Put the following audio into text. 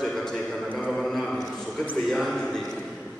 Teekateeka nagamba bannange tusooke tweyanjule.